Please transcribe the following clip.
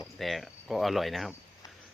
แต่ก็อร่อยนะครับ